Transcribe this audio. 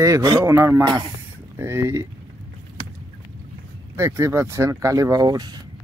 এই হলো ওনার মাছ, এই দেখতে পাচ্ছেন কালীবাউস।